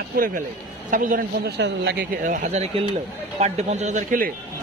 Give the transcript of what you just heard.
করে ফেলে। সাপোজ ধরেন 50 লাখে হাজারে খেললো, পার ডে 50,000 খেলে।